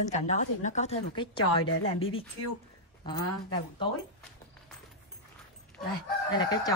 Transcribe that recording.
Bên cạnh đó thì nó có thêm một cái chòi để làm BBQ vào buổi tối. Đây là cái chòi.